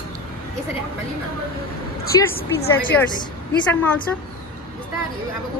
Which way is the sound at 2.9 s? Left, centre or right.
Centre.